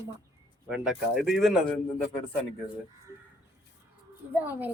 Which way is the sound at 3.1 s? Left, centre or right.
Centre.